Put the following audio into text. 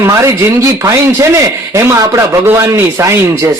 મારી જિંદગી ફાઇન છે ને એમાં આપણા ભગવાનની સાઈન છે.